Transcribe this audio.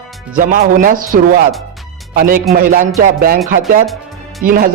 जमा होण्यास सुरुवात. अनेक महिलांच्या बँक खात्यात 3000.